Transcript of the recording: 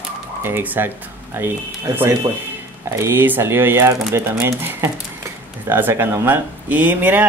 Exacto, ahí. Ahí fue, ahí fue. Ahí salió ya completamente. Estaba sacando mal. Y miren.